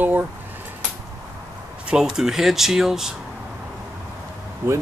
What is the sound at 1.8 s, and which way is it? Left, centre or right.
Speech, centre.